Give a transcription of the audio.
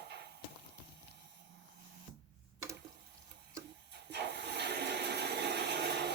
(no speech)